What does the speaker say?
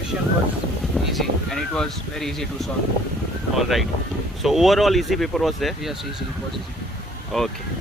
Question was easy and it was very easy to solve. All right. So overall easy paper was there? Yes, easy. It was easy. Okay.